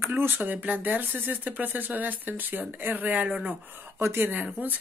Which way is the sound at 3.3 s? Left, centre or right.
Centre.